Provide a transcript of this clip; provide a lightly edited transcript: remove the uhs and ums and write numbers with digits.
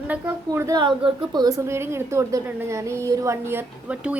ഒക്കെ കൂടുതൽ ആളുകൾക്ക് പേഴ്സണൽ റീഡിങ് എടുത്തു കൊടുത്തിട്ടുണ്ട് ഞാൻ ഈ ഒരു 1 ഇയർ 2.